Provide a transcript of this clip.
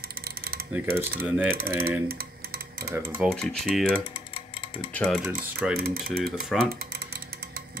And it goes to the net, and I have a voltage here that charges straight into the front.